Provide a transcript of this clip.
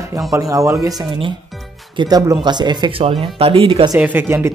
Yang paling awal guys, yang ini. Kita belum kasih efek soalnya. Tadi dikasih efek yang di